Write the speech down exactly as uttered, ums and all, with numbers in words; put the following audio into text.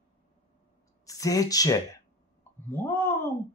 zece. Mamă!